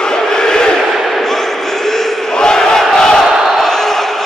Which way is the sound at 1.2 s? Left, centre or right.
Centre.